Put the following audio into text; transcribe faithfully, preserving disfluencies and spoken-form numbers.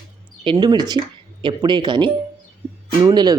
ఎండుమిర్చి ఎప్పుడే కానీ నూనెలో.